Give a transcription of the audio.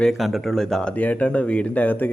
കണ്ടിട്ടുള്ളൂ. ഇത് ആദ്യമായിട്ടാണ് വീടിന്റെ അകത്ത്.